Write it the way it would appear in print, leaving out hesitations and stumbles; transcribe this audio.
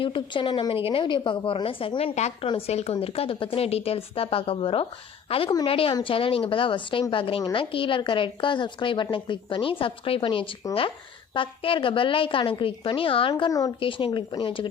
YouTube channel. நம்ம இன்றைக்கி என்ன வீடியோ பார்க்க போகிறோம்னா, second hand tractor ஒன்று சேலுக்கு வந்திருக்கு. அதை பற்றின டீட்டெயில்ஸ் தான் பார்க்க போகிறோம். அதுக்கு முன்னாடி நம்ம சேனல் நீங்கள் இப்போ தான் ஃபஸ்ட் டைம் பார்க்குறீங்கன்னா, கீழே இருக்க red colour subscribe பட்டனை கிளிக் பண்ணி சப்ஸ்கிரைப் பண்ணி வச்சுக்கோங்க. பக்கத்தே இருக்க பெல் ஐக்கானை கிளிக் பண்ணி ஆல்ங்கிற நோட்டிஃபிகேஷனை கிளிக் பண்ணி வச்சுக்கிட்டு.